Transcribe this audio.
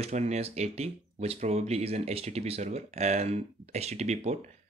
First one is 80, which probably is an HTTP server and HTTP port.